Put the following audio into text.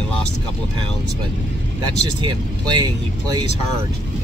Lost a couple of pounds, but that's just him playing. He plays hard.